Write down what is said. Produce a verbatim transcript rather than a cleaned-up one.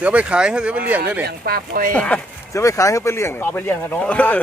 เดี๋ยวไปขายให้เดี๋ยวไปเลี้ยงด้วยเนี่ย ปลาปล่อย เดี๋ยวไปขายให้ไปเลี้ยงเนี่ย เอาไปเลี้ยงกันเนาะ